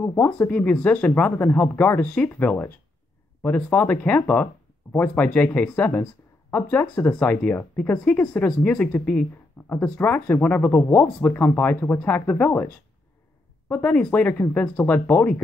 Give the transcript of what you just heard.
Who wants to be a musician rather than help guard a sheep village. But his father Kampa, voiced by J.K. Simmons, objects to this idea because he considers music to be a distraction whenever the wolves would come by to attack the village. But then he's later convinced to let Bodhi